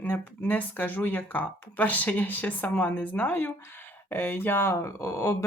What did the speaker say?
Не скажу яка. По-перше, я ще сама не знаю. Я